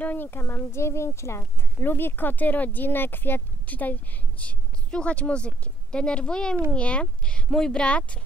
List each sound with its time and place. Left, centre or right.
0.0 s speech: left